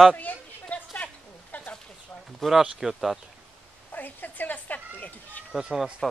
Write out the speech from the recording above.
To jedliśmy na statku. Tata przysłał. Buraczki od taty. Oj, to co na statku jedliśmy. To co na statku.